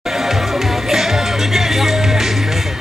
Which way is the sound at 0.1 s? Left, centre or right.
Centre.